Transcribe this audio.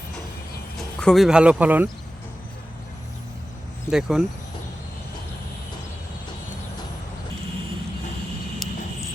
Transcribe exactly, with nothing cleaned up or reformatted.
খুবই ভালো ফলন, দেখুন।